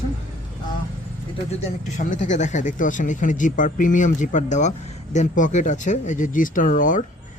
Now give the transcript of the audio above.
এটা যদি আমি একটু সামনে থেকে দেখাই, দেখতে পাচ্ছেন এখানে zipper, premium zipper দেওয়া, দেন পকেট আছে, এই যে জি স্টার রড।